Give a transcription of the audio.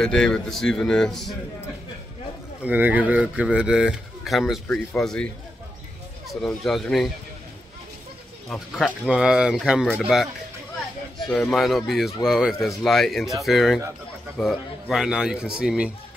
A day with the souvenirs. I'm gonna give it a day. Camera's pretty fuzzy, so don't judge me. I've cracked my camera at the back, so it might not be as well if there's light interfering, but right now you can see me.